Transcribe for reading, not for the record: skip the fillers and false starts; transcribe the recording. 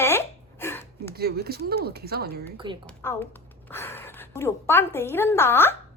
이제 왜 이렇게 성대모사 개 잘하냐 왜? 그니까. 아우. 우리 오빠한테 이른다?